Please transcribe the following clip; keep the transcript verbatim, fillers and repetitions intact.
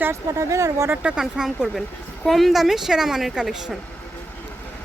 Charge পাঠাবেন আর অর্ডারটা confirm করবেন। কম দামে সেরা মানের কালেকশন।